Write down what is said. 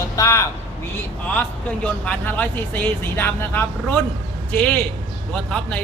ต้า Vios เครื่องยนต์ 1,500 ซีซีสีดำนะครับ รุ่น G ตัวท็อปใน